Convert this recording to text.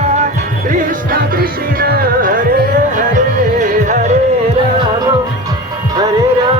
Krishna Krishna Hare Hare, Hare Rama Hare Rama.